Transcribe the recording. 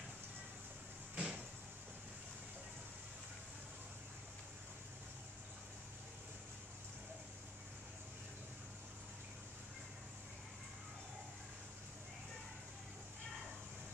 (no speech)